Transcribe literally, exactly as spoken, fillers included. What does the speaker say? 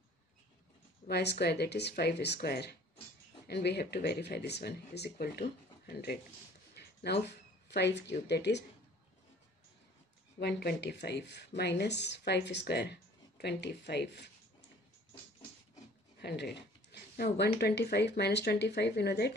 Y square, that is five square, and we have to verify this one is equal to hundred. Now five cube, that is one twenty-five minus five square twenty-five hundred. Now one twenty-five minus twenty-five, we know that.